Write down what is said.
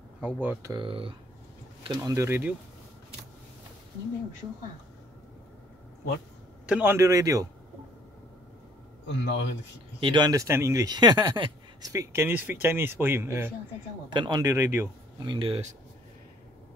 How about turn on the radio? 您没有说话。 What? Turn on the radio. No. You don't understand English. Speak. Can you speak Chinese for him? 有需要再教我吧。 Turn on the radio. I mean the.